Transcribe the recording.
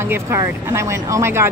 gift card. And I went, oh my God,